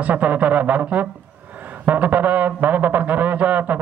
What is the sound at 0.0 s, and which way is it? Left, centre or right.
Speech, right.